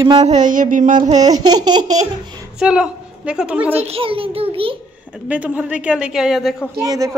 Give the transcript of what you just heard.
बीमार है, ये बीमार है। चलो देखो तुम्हारे मुझे खेलने दोगी? मैं तुम्हारे लिए क्या लेके आया, देखो ये देखो।